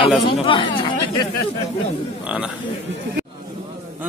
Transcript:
Ana.